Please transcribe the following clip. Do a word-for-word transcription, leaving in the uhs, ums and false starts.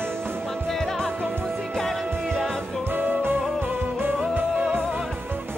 Su pantera con música y ventilador.